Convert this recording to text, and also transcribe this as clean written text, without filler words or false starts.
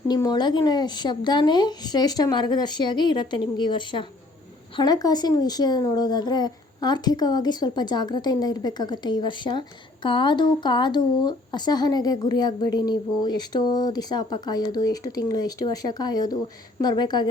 ನಿಮ್ಮೊಳಗಿನ ಶಬ್ದನೇ ಶ್ರೇಷ್ಠ ಮಾರ್ಗದರ್ಶಿಯಾಗಿ ಇರುತ್ತೆ ನಿಮ್ಗೆ ಈ ವರ್ಷ. ಹಣಕಾಸಿನ ವಿಷಯ ನೋಡೋದಾದರೆ ಆರ್ಥಿಕವಾಗಿ ಸ್ವಲ್ಪ ಜಾಗ್ರತೆಯಿಂದ ಇರಬೇಕಾಗತ್ತೆ ಈ ವರ್ಷ. ಕಾದು ಕಾದು ಅಸಹನೆಗೆ ಗುರಿಯಾಗಬೇಡಿ ನೀವು. ಎಷ್ಟೋ ದಿವಸ ಅಪ್ಪ ಕಾಯೋದು, ಎಷ್ಟು ತಿಂಗಳು, ಎಷ್ಟು ವರ್ಷ ಕಾಯೋದು, ಬರಬೇಕಾಗಿರೋ.